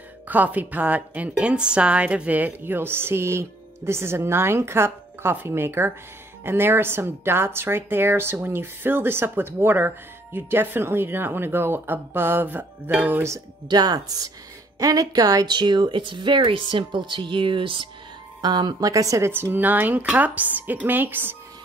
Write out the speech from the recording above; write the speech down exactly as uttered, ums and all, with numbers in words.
Coffee pot, and inside of it, you'll see this is a nine cup coffee maker, and there are some dots right there. So when you fill this up with water, you definitely do not want to go above those dots. And it guides you. It's very simple to use. Um, like I said, it's nine cups it makes.